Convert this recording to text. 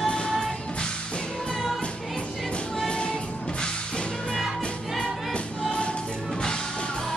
He will with patience wait. His wrath is never slow to rise.